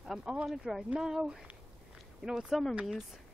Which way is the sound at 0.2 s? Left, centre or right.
Centre.